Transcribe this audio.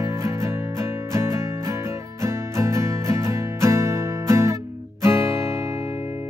(no speech)